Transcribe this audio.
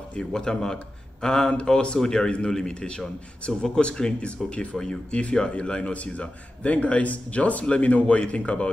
A watermark, and also there is no limitation. So Vokoscreen is okay for you if you are a Linux user. Then guys, just let me know what you think about